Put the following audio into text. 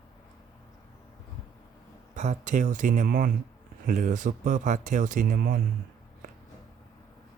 พาสเทลซินนามอน หรือซูเปอร์พาสเทลซินนามอน